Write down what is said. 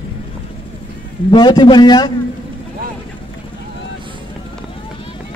बहुत ही बढ़िया।